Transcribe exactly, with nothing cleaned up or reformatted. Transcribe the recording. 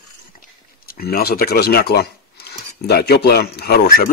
Мясо так размякло. Да, теплое, хорошее блюдо.